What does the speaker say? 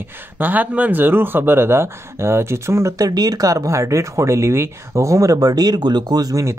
نو حتما ضرور خبره ده چې څومره ته ډیر کاربوهایډریټ خوړلی وي، هغومره به ډیر ګلوکوز وینې.